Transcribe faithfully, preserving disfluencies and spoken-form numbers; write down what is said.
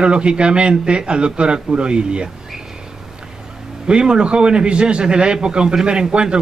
Lógicamente al doctor Arturo Illia. Tuvimos los jóvenes villenses de la época un primer encuentro.